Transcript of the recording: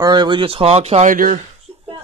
Alright, we just hog-tied her.